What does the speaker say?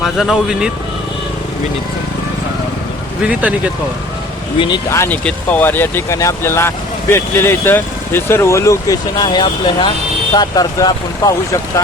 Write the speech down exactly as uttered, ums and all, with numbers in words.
माझं नाव विनीत. विनीत, संपूर्ण सांगा म्हणजे. विनीत अनिकेत पवार. विनीत अनिकेत पवार या ठिकाणी आपल्याला भेटलेले इथं. हे सर्व लोकेशन आहे आपल्या ह्या सातारचं, आपण पाहू शकता.